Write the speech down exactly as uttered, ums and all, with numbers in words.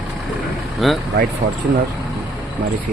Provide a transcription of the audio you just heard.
હા. White Fortuner મારી.